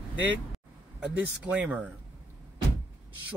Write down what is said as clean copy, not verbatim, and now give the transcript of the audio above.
Dig? A disclaimer.